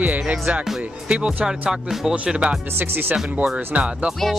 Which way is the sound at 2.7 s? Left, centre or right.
Right.